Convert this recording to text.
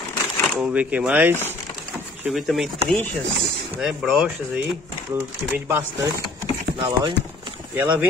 Vamos ver o que mais. Deixa eu ver também trinchas, né? Brochas aí, produto que vende bastante na loja. E ela vem